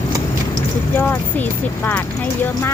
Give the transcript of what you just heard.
สุดยอด 40 บาทให้เยอะมาก